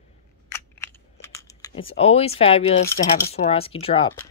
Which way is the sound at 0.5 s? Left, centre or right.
Centre.